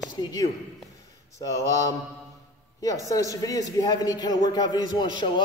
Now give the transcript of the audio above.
Just need you. So, yeah, send us your videos. If you have any kind of workout videos you want to show